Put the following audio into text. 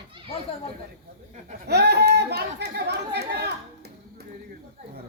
বল কর, বল কর। ফারুক কাকা, ফারুক কাকা।